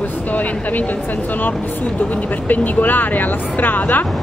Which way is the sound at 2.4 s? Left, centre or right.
Left.